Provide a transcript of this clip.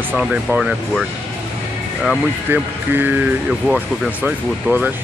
Da Empower Network. Há muito tempo que eu vou às convenções, vou a todas.